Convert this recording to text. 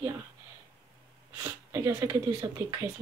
Yeah. I guess I could do something Christmas.